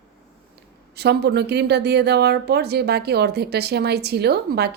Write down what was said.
সম্পূর্ণ ক্রিমটা দিয়ে দেওয়ার পর যে বাকি অর্ধেকটা সেমাই ছিল, বাকি